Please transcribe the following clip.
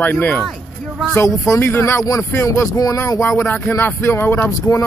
Right now. You're right. So for me to not want to film what's going on, why would I cannot film what I was going on?